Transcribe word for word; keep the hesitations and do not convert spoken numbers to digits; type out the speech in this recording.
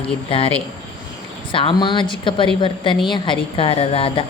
ಆಗಿದ್ದಾರೆ. ಸಾಮಾಜಿಕ ಪರಿವರ್ತನೆಯ ಹರಿಕಾರರಾದ.